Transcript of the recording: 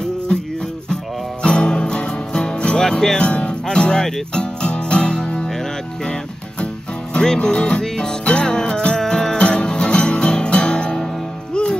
Who you are. Well, I can't unwrite it, and I can't remove these scars. Woo.